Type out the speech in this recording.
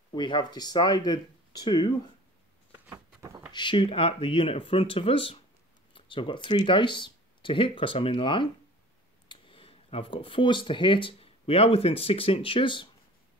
We have decided to shoot at the unit in front of us. So I've got 3 dice to hit because I'm in line. I've got 4s to hit. We are within 6 inches.